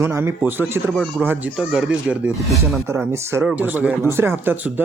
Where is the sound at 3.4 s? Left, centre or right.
Centre.